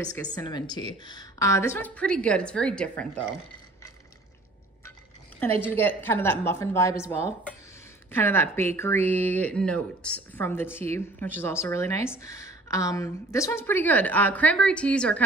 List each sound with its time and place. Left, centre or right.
0.3 s a woman's voice: centre
5.6 s speech: centre